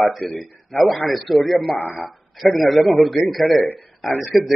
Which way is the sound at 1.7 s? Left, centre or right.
Left.